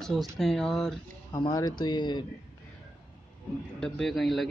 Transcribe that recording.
सोचते हैं यार हमारे तो ये डब्बे कहीं लगे।